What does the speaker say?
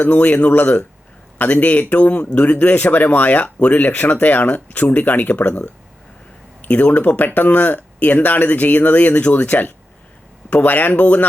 എന്നുള്ളത് അതിന്റെ ഏറ്റവും ദുരുദ്ദേശപരമായ ഒരു ലക്ഷണത്തെയാണ് ചൂണ്ടിക്കാണിക്കപ്പെടുന്നത്. ഇതുകൊണ്ടിപ്പോൾ പെട്ടെന്ന് എന്താണിത് ചെയ്യുന്നത് എന്ന് ചോദിച്ചാൽ, ഇപ്പോൾ വരാൻ പോകുന്ന